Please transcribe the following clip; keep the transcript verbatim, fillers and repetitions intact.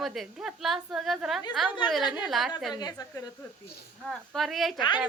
मध्ये घेतला असं गजरा, आंघोळीला नेला आत्यांनी. घ्यायचा करत होती. हा, पर यायच्या. आणि.